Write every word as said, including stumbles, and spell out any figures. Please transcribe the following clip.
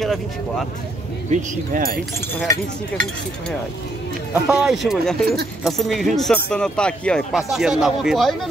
Era vinte e quatro. vinte e cinco reais. vinte e cinco reais, vinte e cinco é vinte e cinco reais. Ai, Júlia, nosso amigo Júnior Santana tá aqui, ó, passeando na feira.